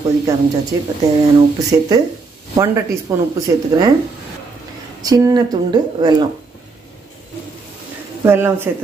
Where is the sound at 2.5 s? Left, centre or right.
Centre.